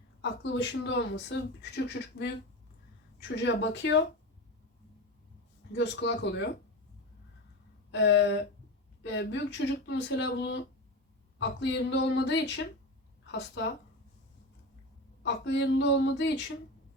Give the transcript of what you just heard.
Aklı başında olması. Küçük çocuk büyük çocuğa bakıyor. Göz kulak oluyor. Büyük çocuk da mesela bunu aklı yerinde olmadığı için hasta. Aklı yerinde olmadığı için.